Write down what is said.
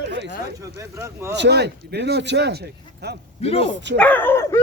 Sen köpeği bırakma. Çek. Bino çek. Tamam. Bino çek.